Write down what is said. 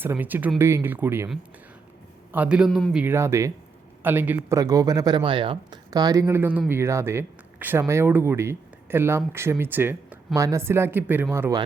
ശ്രമിച്ചിട്ടുണ്ട് എങ്കിൽ കൂടിയും അതിലൊന്നും വീഴാതെ, അല്ലെങ്കിൽ പ്രകോപനപരമായ കാര്യങ്ങളിലൊന്നും വീഴാതെ ക്ഷമയോടുകൂടി എല്ലാം ക്ഷമിച്ച് മനസ്സിലാക്കി പെരുമാറുവാൻ.